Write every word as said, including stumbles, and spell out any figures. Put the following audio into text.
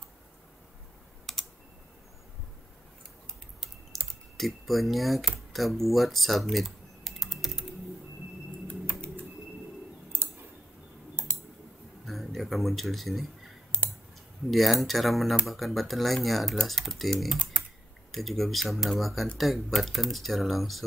Tipenya kita buat submit. Nah, dia akan muncul di sini. Kemudian cara menambahkan button lainnya adalah seperti ini. Kita juga bisa menambahkan tag button secara langsung.